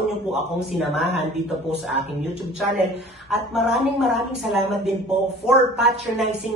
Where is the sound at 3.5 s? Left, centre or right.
Centre.